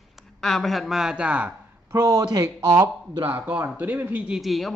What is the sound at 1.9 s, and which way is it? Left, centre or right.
Speech, right.